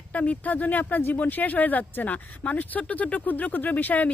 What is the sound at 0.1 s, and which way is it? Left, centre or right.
Speech, left.